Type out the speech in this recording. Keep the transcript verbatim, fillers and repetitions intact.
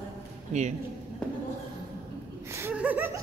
Yeah.